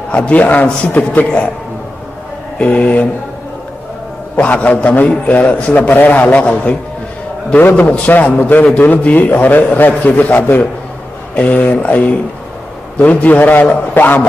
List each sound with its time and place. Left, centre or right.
0.1 s a man's voice: left
2.6 s a man's voice: left
4.4 s a man's voice: left